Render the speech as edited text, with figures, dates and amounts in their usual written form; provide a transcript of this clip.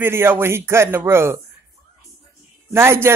Video when he cutting the rug. Now he just.